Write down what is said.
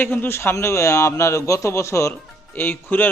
কিন্তু সামনে আপনার গত বছর এই খুরা।